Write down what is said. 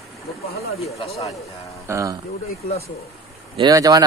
Berpahala dia. Ikhlas saja. Dia udah ikhlas kok. Jadi macam mana?